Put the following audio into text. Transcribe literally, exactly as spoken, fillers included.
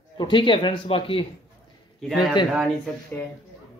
तो ठीक है फ्रेंड्स, बाकी किराया बढ़ा नहीं सकते।